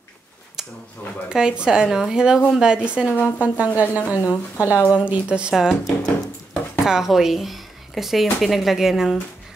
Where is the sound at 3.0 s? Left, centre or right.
Left.